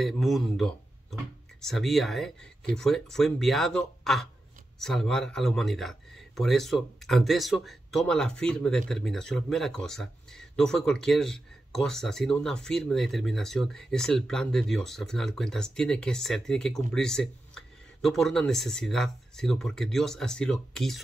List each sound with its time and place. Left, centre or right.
0.0 s speech: centre